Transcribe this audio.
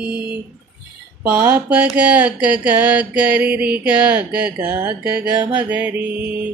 పాప గ గ గ గరి రి గ గ గ గ గ మగరి.